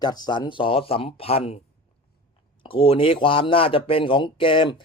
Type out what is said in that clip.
จัดสรรสอสัมพันธ์ คู่นี้ความน่าจะเป็นของเกม